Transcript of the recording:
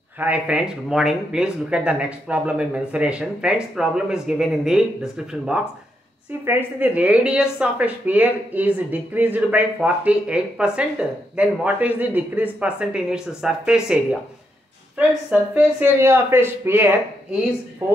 Hi friends, good morning. Please look at the next problem in mensuration. Friends, problem is given in the description box. See friends, the radius of a sphere is decreased by 48%. Then what is the decrease percent in its surface area? Friends, surface area of a sphere is 4